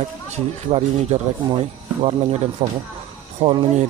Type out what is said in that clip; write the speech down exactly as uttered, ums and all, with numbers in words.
Ci xibaar yi ñuy jot rek mooy war nañu dem foofu xool nu ñuy.